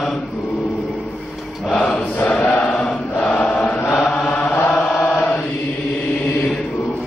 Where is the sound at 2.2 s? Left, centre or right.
Left.